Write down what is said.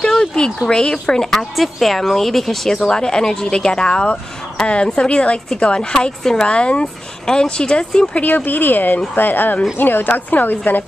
Girl would be great for an active family because she has a lot of energy to get out. Somebody that likes to go on hikes and runs, and she does seem pretty obedient, but you know, dogs can always benefit.